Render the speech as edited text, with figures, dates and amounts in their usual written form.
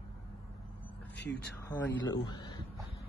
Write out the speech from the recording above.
A few tiny little